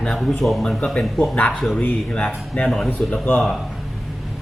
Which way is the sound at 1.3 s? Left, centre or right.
Left.